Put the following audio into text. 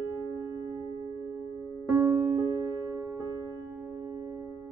(no speech)